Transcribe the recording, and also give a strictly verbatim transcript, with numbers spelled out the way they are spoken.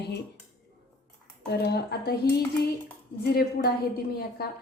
आहे. तर आता ही जी जिरेपूड आहे ती मी एका.